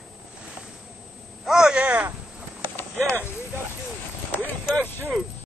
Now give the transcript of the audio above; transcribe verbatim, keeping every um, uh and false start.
Oh yeah! Yeah! We got shoes. We got shoes.